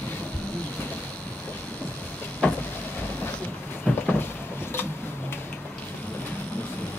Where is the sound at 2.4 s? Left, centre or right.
Left.